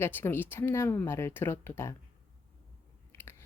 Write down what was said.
지금 이 참나무 말을 들었도다.